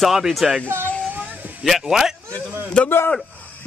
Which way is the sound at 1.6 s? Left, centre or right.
Centre.